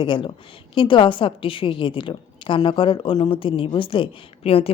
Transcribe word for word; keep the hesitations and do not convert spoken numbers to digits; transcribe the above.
গেল, কিন্তু আসাব টিস্যু এগিয়ে দিল। কান্না করার অনুমতি নেই, বুঝলে? প্রিয়ন্তী।